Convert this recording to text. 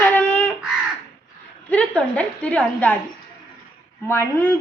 திருத்தொண்டர் திரு அந்தாதி. மண்.